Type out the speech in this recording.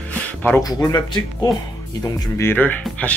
바로 구글맵 찍고 이동 준비를 하시.